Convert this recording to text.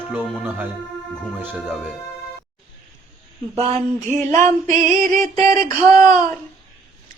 আসলেও মনে হয় ঘুম এসে যাবে। বান্ধিলাম পীরিতের ঘর।